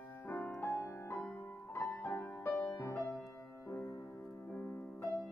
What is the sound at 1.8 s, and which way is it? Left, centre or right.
Music, left.